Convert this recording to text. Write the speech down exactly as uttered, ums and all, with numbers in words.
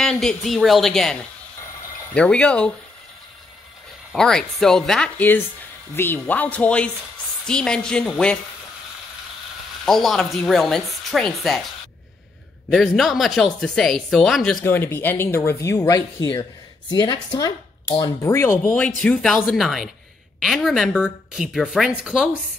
And it derailed again. There we go. Alright, so that is the WoWToys steam engine with a lot of derailments train set. There's not much else to say, so I'm just going to be ending the review right here. See you next time on BrioBoy two thousand nine. And remember, keep your friends close.